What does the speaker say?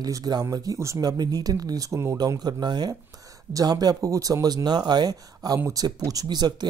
English grammar की, उसमें आपने neat and clean इसको नोट डाउन करना है। जहाँ पे आपको कुछ समझ ना आए आप मुझसे पूछ भी सकते।